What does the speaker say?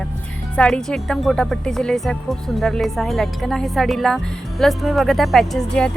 साडीची एकदम गोटापट्टीची लेस आहे, खूप सुंदर लेस आहे, लटकन आहे साडीला. प्लस तुम्ही बघत आहे, पॅचेस जे आहेत.